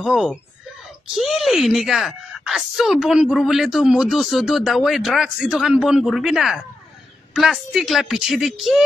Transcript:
Ho. Kile enika asol bon kuribole tu modu sodu dawai drugs etu khan bon kuribi na. Plastic la piche te ki.